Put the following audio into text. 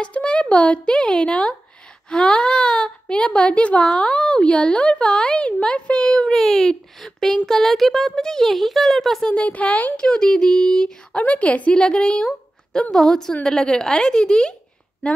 आज तुम्हारा बर्थडे है ना? हाँ हाँ, मेरा बर्थडे। वाह, येलो और white my favourite. Pink colour के बाद मुझे यही कलर पसंद है। Thank you दीदी। और मैं कैसी लग रही हूँ? तुम बहुत सुंदर लग रहे हो। अरे दीदी।